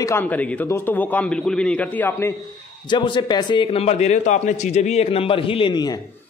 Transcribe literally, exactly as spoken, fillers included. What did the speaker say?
काम करेगी। तो दोस्तों वो काम बिल्कुल भी नहीं करती। आपने जब उसे पैसे एक नंबर दे रहे हो तो आपने चीज़ें भी एक नंबर ही लेनी है।